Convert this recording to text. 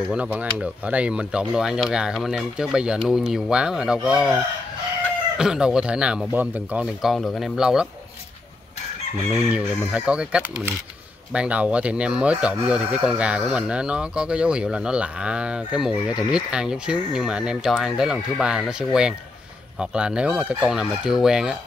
Của nó vẫn ăn được. Ở đây mình trộn đồ ăn cho gà không anh em, chứ bây giờ nuôi nhiều quá mà đâu có thể nào mà bơm từng con từng con được anh em, lâu lắm. Mình nuôi nhiều thì mình phải có cái cách. Mình ban đầu thì anh em mới trộn vô thì cái con gà của mình nó có cái dấu hiệu là nó lạ cái mùi thì nó ít ăn chút xíu, nhưng mà anh em cho ăn tới lần thứ ba nó sẽ quen. Hoặc là nếu mà cái con nào mà chưa quen á.